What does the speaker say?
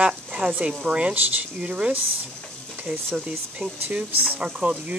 Has a branched uterus. Okay, so these pink tubes are called